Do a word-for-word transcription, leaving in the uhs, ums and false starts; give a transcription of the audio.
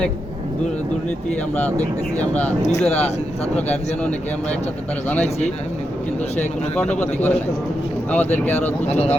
অনেক দুর- দুর্নীতি আমরা দেখতেছি। আমরা নিজেরা ছাত্র গার্জিয়ান অনেকে আমরা একসাথে তারা জানাইছি, কিন্তু সে কোনো কর্ণপাতই করে নাই। আমাদেরকে আরো তুচ্ছ।